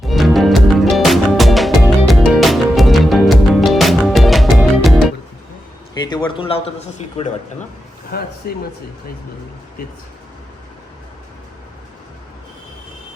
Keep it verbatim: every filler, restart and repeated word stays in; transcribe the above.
हे ते वरतून लावतं तसंच लिक्विड वाटतं ना? हा, सेमच आहे, काहीच बदल नाही. तेच.